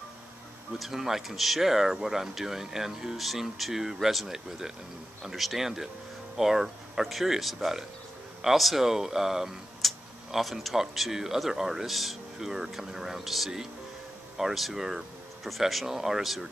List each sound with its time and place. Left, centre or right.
0.7 s speech: centre